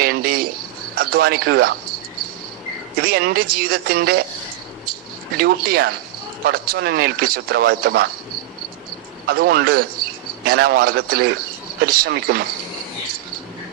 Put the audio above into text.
വേണ്ടി അധ്വാനിക്കുക, ഇത് എന്റെ ജീവിതത്തിന്റെ ഡ്യൂട്ടിയാണ്, പടച്ചോൻ എന്നെ ഏൽപ്പിച്ച ഉത്തരവാദിത്തമാണ്. അതുകൊണ്ട് ഞാൻ ആ മാർഗത്തിൽ പരിശ്രമിക്കുന്നു.